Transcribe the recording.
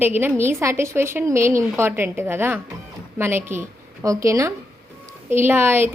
మీ satisfaction main important కదా మనకి, ఓకేనా? ఇలా అయితే.